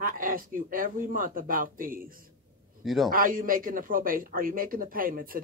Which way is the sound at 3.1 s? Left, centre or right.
Right.